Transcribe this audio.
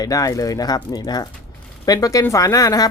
ได้เลยนะครับนี่นะฮะ เป็นประเก็นฝาหน้านะครับ